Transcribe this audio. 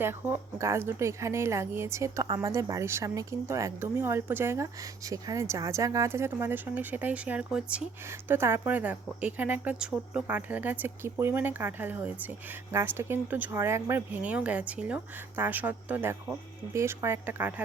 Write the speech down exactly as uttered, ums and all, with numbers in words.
দেখো গাছ দুটো এখানেই লাগিয়েছে। তো আমাদের বাড়ির সামনে কিন্তু একদমই অল্প জায়গা, সেখানে যা যা গাছ আছে তোমাদের সঙ্গে সেটাই শেয়ার করছি। তো তারপরে দেখো এখানে একটা ছোট্ট কাঁঠাল গাছে কী পরিমাণে কাঁঠাল হয়েছে। গাছটা কিন্তু ঝড়ে একবার ভেঙেও গেছিলো, তা সত্ত্বেও দেখো বেশ কয়েকটা কাঁঠাল।